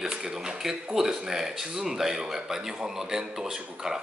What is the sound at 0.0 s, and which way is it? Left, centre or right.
Speech, centre.